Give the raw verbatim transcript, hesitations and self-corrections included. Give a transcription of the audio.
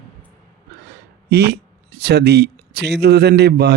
ഈ ചതി ചെയ്തത് തന്റെ ഭാര്യ.